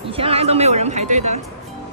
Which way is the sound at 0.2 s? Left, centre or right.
Centre.